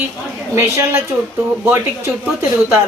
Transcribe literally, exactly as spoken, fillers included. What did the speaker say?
మిషన్ల చుట్టూ, బోటిక్ చుట్టూ తిరుగుతారు.